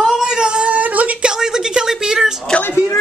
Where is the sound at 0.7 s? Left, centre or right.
Right.